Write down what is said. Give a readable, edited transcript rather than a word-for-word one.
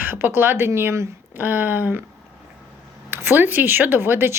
Покладені функції щодо видачі.